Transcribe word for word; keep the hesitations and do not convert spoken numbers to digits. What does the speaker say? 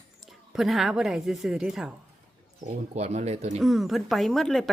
เพิ่นหาบ่ได้ซื่อๆเด้เฒ่า โอ้มันกวาดมาเลยตัวนี้ อืมเพิ่นไปหมดเลยไป